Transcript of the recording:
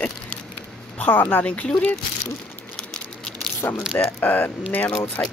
Paw not included. Some of that nano type.